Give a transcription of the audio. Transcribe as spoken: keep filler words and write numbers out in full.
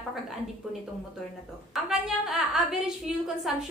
Napakagaan din po nitong motor na to. Ang kanyang uh, average fuel consumption